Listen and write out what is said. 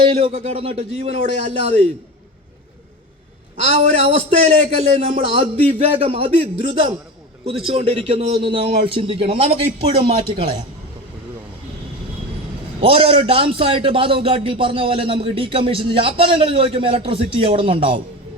ഒക്കെ കിടന്നിട്ട് ജീവനോടെ അല്ലാതെയും ആ ഒരു അവസ്ഥയിലേക്കല്ലേ നമ്മൾ അതിവേഗം അതിദ്രുതം കുതിച്ചുകൊണ്ടിരിക്കുന്നതെന്ന് നമ്മൾ ചിന്തിക്കണം. നമുക്ക് ഇപ്പോഴും മാറ്റിക്കളയാം. ഓരോരോ ഡാംസായിട്ട് മാധവ് ഗാഡ്ഗിൽ പറഞ്ഞ പോലെ നമുക്ക് ഡീകമ്മീഷൻ ചെയ്യാം. അപ്പം നിങ്ങൾ ചോദിക്കും ഇലക്ട്രിസിറ്റി എവിടെ നിന്നുണ്ടാവും?